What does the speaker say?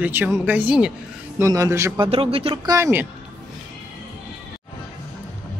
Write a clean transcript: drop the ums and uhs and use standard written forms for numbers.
Чем в магазине. Но надо же потрогать руками.